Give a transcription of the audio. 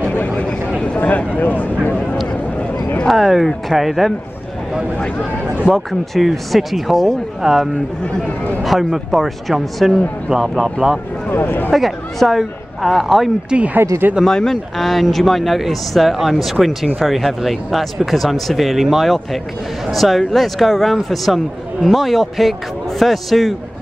Okay then, welcome to City Hall, home of Boris Johnson, blah blah blah. Okay, so I'm de-headed at the moment, and you might notice that I'm squinting very heavily. That's because I'm severely myopic. So let's go around for some myopic fursuit.